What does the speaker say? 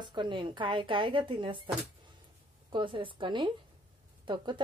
నేను కాయ కాయగా తినేస్తాను. కోసేసుకొని తొక్కు.